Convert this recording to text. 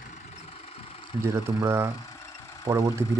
যেটা তোমরা পরবর্তী ভিডিও।